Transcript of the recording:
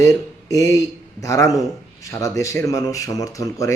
এই দাঁড়ানো সারা দেশের মানুষ সমর্থন করে।